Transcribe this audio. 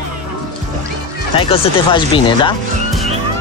Hai că o să te faci bine, da?